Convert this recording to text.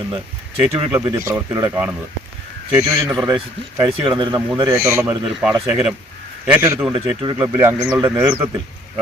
ഇന്ന് ചേറ്റുകുഴി ക്ലബിന്റെ പ്രവൃത്തിയിലൂടെ കാണുന്നത്. ചേറ്റുകുഴി എന്ന പ്രദേശത്ത് തരിശു കിടന്നിരുന്ന 3.5 ഏക്കറോളം വരുന്നൊരു പാടശേഖരം ഏറ്റെടുത്തുകൊണ്ട് ചേറ്റുകുഴി ക്ലബ്ബിലെ അംഗങ്ങളുടെ നേതൃത്വത്തിൽ